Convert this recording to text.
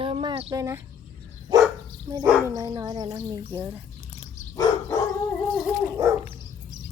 อะมากด้วยนะ ไม่ได้มีน้อยๆเลยนะ มีเยอะเลย